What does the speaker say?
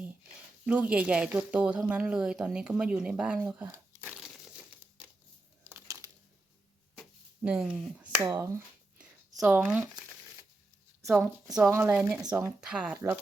ลูกใหญ่ๆตัวโตทั้งนั้นเลย ตอนนี้ก็มาอยู่ในบ้านแล้วค่ะ หนึ่ง สอง สอง สอง สองอะไรเนี่ยสองถาดแล้ว